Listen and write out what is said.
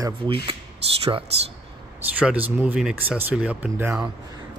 Have weak struts. Strut is moving excessively up and down.